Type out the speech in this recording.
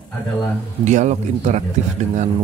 Dialog interaktif dengan